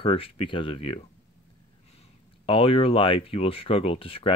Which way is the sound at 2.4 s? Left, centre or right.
Centre.